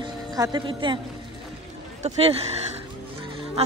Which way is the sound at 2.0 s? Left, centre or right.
Centre.